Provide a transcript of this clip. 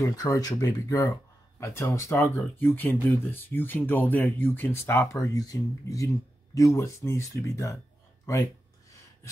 To encourage her baby girl by telling Stargirl, you can do this. You can go there. You can stop her. You can do what needs to be done, right?